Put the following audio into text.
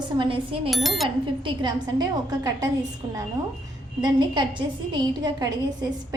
కోసం అనేసి నేను 150 గ్రామ్స్ అంటే ఒక కట్ట తీసుకున్నాను. దాన్ని కట్ చేసి నీట్గా కడిగేసేసి.